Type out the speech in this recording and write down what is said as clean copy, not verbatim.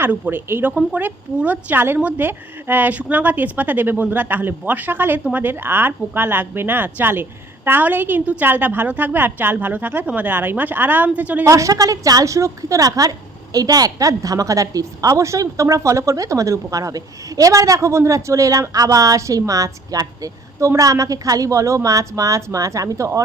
আর উপরে এইরকম করে পুরো চালের মধ্যে শুকনো লঙ্কা তেজপাতা দেবে বন্ধুরা, তাহলে বর্ষাকালে তোমাদের আর পোকা লাগবে না চালে। তাহলেই কিন্তু চালটা ভালো থাকবে, আর চাল ভালো থাকলে তোমাদের 2.5 মাস আরামসে চলে যাবে। বর্ষাকালে চাল সুরক্ষিত রাখার এটা একটা ধামাকাদার টিপস, অবশ্যই তোমরা ফলো করবে, তোমাদের উপকার হবে। এবার দেখো বন্ধুরা, চলে এলাম আবার সেই মাছ কাটতে। তোমরা আমাকে খালি বলো মাছ মাছ মাছ, আমি তো।